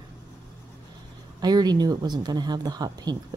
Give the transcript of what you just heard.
I already knew it wasn't going to have the hot pink, but